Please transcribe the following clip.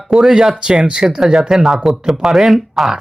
করে যাচ্ছেন সেটা যাতে না করতে পারেন আর।